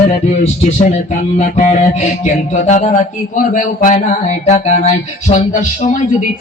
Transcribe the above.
Radio স্টেশনে কান্না করে। কিন্তু দাদারা কি করবে, উপায় নাই, টাকা নাই। সন্ধ্যার সময় যদি